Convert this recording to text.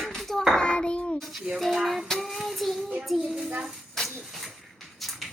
ตัวนาริงเจนาไปจริงจริง。